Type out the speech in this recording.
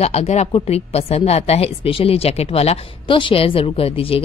अगर आपको ट्रिक पसंद आता है, स्पेशली जैकेट वाला, तो शेयर जरूर कर दीजिएगा।